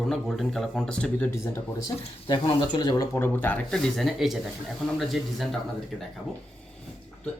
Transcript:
Golden colour কন্ট্রাস্টের ভিতরে ডিজাইনটা করেছে। তো এখন আমরা চলে যাবো পরবর্তী আরেকটা ডিজাইনে। এই যে দেখেন, এখন আমরা যে ডিজাইনটা আপনাদেরকে দেখাবো, তো।